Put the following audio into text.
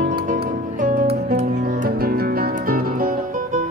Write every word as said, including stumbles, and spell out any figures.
(no speech)